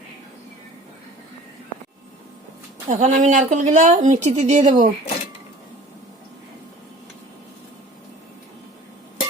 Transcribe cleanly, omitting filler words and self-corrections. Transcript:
এখন আমি নারকেলগুলো মিক্সিতে দিয়ে দেবো।